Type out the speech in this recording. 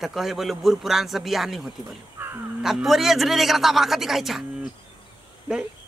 त कहे बोलो बूढ़ पुरान से बियाह नहीं होती बोलो। तब तोरी एज नहीं गेला त हमरा कथि कहै छा? नहीं।